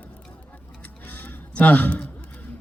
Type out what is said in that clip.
자.